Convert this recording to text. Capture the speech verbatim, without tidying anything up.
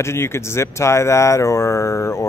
Imagine you could zip tie that or, or.